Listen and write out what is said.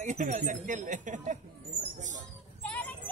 Cakkel.